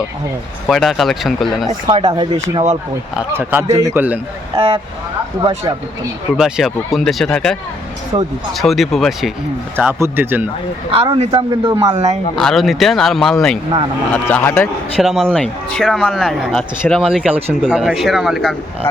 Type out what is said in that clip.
কয়টা কালেকশন করলেন আজকে? ছয়টা ভাই, বেশি না, অল্প। আচ্ছা, কার জন্য করলেন? এক প্রবাসী আপু। প্রবাসী আপু, কোন দেশে থাকে? সৌদি। সৌদি প্রবাসী। আচ্ছা, আপুদের জন্য। আরো নিতাম কিন্তু মাল নাই। আরো নিতেন আর মাল নাই? না না, মাল। আচ্ছা, হাটে সেরা মাল নাই? সেরা মাল নাই ভাই। আচ্ছা, সেরা মালই কালেকশন করলেন। ভাই, সেরা মাল।